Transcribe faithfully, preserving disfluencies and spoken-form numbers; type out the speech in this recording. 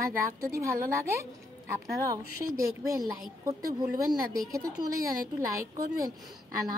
আর রাগ যদি ভালো লাগে আপনারা অবশ্যই দেখবেন, লাইক করতে ভুলবেন না। দেখে তো চলে যান, একটু লাইক করবেন। আর।